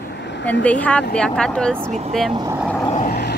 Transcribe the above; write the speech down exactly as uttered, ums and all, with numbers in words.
And they have their cattle with them.